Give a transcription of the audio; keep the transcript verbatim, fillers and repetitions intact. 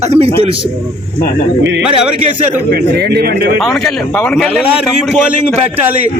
అది మీకు తెలుసు. మరి ఎవరికి వేశారు? పవన్ కళ్యాణ్, పవన్ కళ్యాణ్. మళ్ళా రీపోలింగ్ పెట్టాలి.